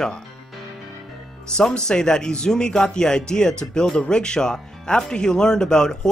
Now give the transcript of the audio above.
Some say that Izumi got the idea to build a rickshaw after he learned about